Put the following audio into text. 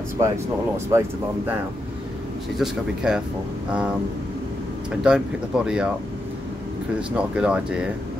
Space, not a lot of space to run down. So you just got to be careful, and don't pick the body up because it's not a good idea.